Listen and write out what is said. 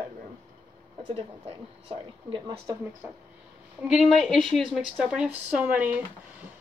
Bedroom. That's a different thing. Sorry, I'm getting my stuff mixed up. I'm getting my issues mixed up. I have so many.